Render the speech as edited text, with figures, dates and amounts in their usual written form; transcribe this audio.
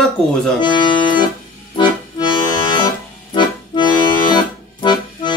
Cosa.